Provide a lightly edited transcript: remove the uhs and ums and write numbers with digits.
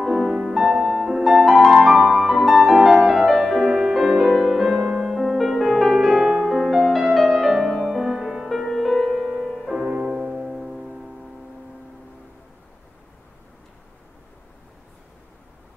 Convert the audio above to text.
(no speech)